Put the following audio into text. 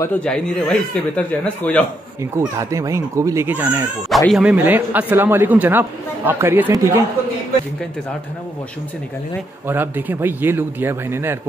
तो जा ही नहीं रहे भाई, इससे बेहतर जो है ना सो जाओ। इनको उठाते हैं भाई, इनको भी लेके जाना है एयरपोर्ट। भाई हमें मिले, अस्सलाम वालेकुम जनाब, आप खैरियत से हैं? ठीक है। जिनका इंतजार था ना वो वॉशरूम से निकल गए और आप देखें भाई ये लुक दिया है भाई ने ना एयरपोर्ट।